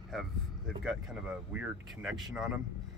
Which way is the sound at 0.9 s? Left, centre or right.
Centre.